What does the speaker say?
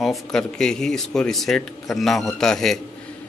Of करके ही इसको reset करना होता है।